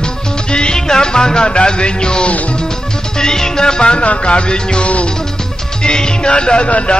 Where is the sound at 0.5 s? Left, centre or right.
Left.